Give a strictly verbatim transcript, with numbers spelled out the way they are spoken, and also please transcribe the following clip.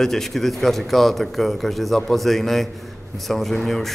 Je těžký teďka říkat, tak každý zápas je jiný. My samozřejmě už